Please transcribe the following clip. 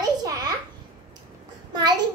છે. મારી.